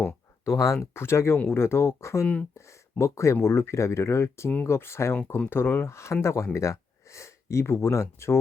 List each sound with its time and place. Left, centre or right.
0.4 s speech: left
2.2 s speech: centre
2.6 s speech: left